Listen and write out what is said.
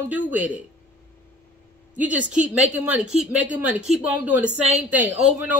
Do with it? You just keep making money, keep making money, keep on doing the same thing over and